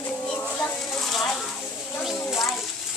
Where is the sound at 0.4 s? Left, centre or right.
Left.